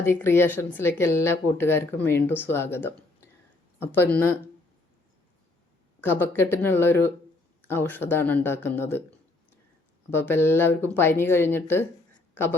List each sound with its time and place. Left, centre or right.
0.0 s speech: centre
6.0 s speech: centre
10.1 s speech: centre